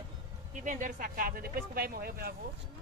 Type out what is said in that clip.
Que venderam essa casa depois que vai morrer o meu avô.